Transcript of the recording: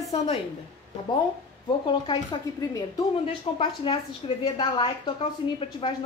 Pensando ainda, tá bom? Vou colocar isso aqui primeiro. Turma, não deixe de compartilhar, se inscrever, dar like, tocar o sininho pra ativar as